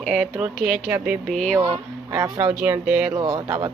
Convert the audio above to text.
Troquei aqui a bebê, ó. A fraldinha dela, ó, tava.